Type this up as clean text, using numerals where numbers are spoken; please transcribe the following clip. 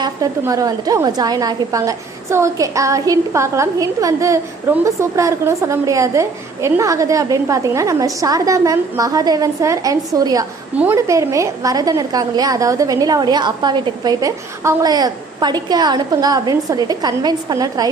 After tomorrow வந்துட்டு அவங்க join ஆகிப்பாங்க. So okay, hint பார்க்கலாம். ஹிண்ட் வந்து ரொம்ப சூப்பராக இருக்கணும்னு சொல்ல முடியாது. என்ன ஆகுது அப்படின்னு பார்த்தீங்கன்னா, நம்ம Saradha ma'am, Mahadevan sir and Surya 3 பேருமே வரதன் இருக்காங்க இல்லையா, அதாவது வெண்ணிலாவுடைய அப்பா வீட்டுக்கு போயிட்டு அவங்கள படிக்க அனுப்புங்க அப்படின்னு சொல்லிட்டு கன்வின்ஸ் பண்ண ட்ரை